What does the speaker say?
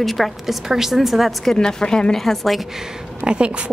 Breakfast person, so that's good enough for him. And it has like, I think